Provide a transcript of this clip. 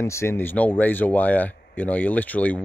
Fencing, there's no razor wire. You know, you're literally